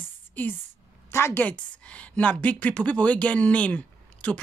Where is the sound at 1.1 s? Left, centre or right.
Left.